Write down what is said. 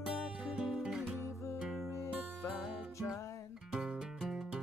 I couldn't leave her if I tried.